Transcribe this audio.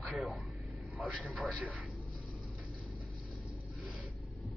Kill. Most impressive.